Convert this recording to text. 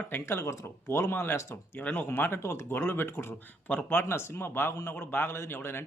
టెంకలు కొడతారు, పూలమాలలు వేస్తారు. ఎవరైనా ఒక మాట అంటే వాళ్ళతో గొడవలు పెట్టుకుంటారు. పొరపాటున సినిమా బాగున్నా కూడా బాగలేదని ఎవడైనా.